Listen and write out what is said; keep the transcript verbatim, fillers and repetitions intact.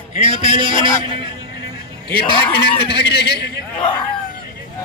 هن پهلوان هي باغ هن باغ کي۔